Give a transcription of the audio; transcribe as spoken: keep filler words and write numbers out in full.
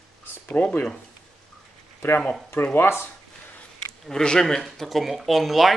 Спробую прямо при вас в режимі такому онлайн.